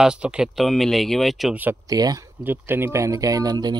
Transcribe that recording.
आज तो खेतों में मिलेगी भाई, चुभ सकती है। जूते नहीं पहन के आई नंदिनी।